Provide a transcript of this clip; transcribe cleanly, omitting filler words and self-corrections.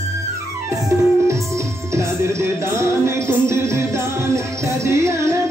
Dadir dir dane kundir dir dane.